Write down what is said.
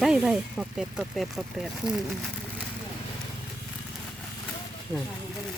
ไวๆ ปอแปบปอแปบปอแปบ นั่น